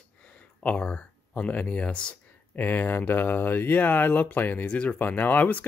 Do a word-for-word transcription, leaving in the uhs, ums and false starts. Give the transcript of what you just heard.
R on the N E S. And uh, yeah, I love playing these. These are fun. Now, I was